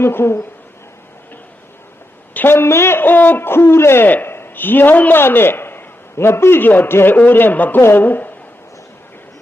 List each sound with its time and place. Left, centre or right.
0.0 s a woman's voice: left
2.3 s a man's voice: left